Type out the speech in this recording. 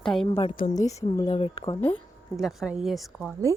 Time పడుతుంది, సిమ్లో పెట్టుకొని ఇట్లా ఫ్రై చేసుకోవాలి.